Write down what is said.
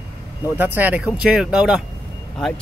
Nội thất xe thì không chê được đâu đâu. Đấy.